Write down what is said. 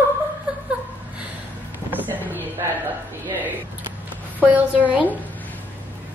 7 years bad luck for you. Foils are in.